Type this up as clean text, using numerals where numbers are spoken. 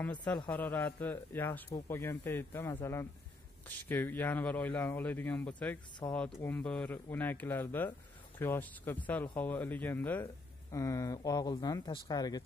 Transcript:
Sal harorati yaxshi bo'lib qolgan paytda, masalan, qishki yanvar oylarini oladigan bo'lsak, soat 11-12larda quyosh chiqib, sal havo iliganda og'ildan tashqariga.